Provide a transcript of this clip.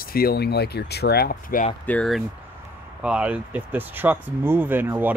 Feeling like you're trapped back there, and if this truck's moving or